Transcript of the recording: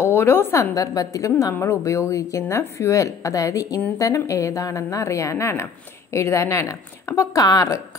ഓരോ സന്ദർഭത്തിലും നമ്മൾ ഉപയോഗിക്കുന്ന ഫ്യുവൽ, അതായത് ഇന്ധനം ഏതാണെന്ന് അറിയാനാണ്, എഴുതാനാണ്. അപ്പോൾ കാറ്.